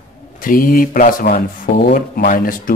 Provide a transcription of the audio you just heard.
3 plus 1 4 minus 2.